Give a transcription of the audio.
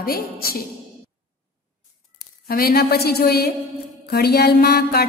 છે. હવે એના પછી જોઈએ, ઘડિયાળમાં.